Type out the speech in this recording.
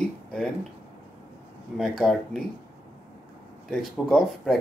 And McCartney, textbook of